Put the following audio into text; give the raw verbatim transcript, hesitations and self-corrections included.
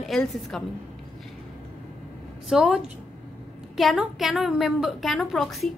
Else is coming. So কেন কেন member, কেন প্রক্সি?